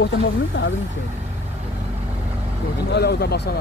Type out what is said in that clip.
Porto é movimentado, meu filho. Olha a outra balsa lá.